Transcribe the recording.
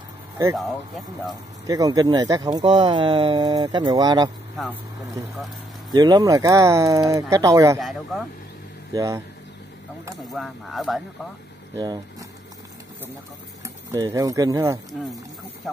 Cái con kinh này chắc không có cá mè hoa đâu. Không, có. Dữ lắm là cá trôi rồi. Dài đâu có. Dạ. Không có cá mè hoa mà ở bển nó có. Dạ. Nó có. Thì theo con kinh hết rồi. Ừ.